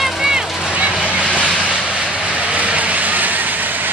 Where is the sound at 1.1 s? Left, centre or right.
Right.